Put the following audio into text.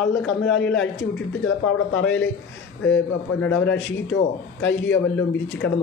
കന്നുകാലികളെ അഴിച്ചു വിട്ടിട്ട് ചിലപ്പോൾ അവിടെ തറയിൽ പിന്നെ അവരെ ഷീറ്റോ കൈലിയോ വല്ലതും വിരിച്ച് കിടന്ന്.